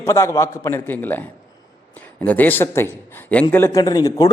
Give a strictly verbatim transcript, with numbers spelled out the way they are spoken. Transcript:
வாக்கு பண்ணிருக்கீங்களே, இந்த தேசத்தை எங்களுக்கென்று நீங்க கொடு.